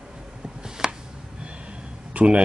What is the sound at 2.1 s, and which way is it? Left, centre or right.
Speech, right.